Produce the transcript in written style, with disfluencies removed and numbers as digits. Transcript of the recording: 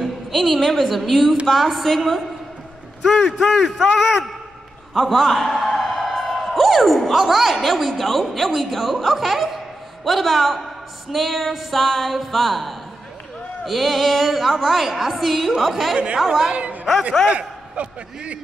Any members of Mu Phi Sigma? TT7! All right. Ooh, all right. There we go. There we go. Okay. What about Snare Psi Phi? Yeah, all right. I see you. Okay. All right. SS!